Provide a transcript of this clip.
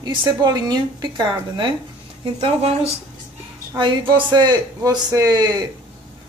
E cebolinha picada, né? Então vamos... Aí você